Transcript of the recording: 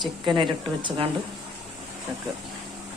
Chicken അതിലിട്ട് വെച്ച് കണ്ട് വെക്കുക.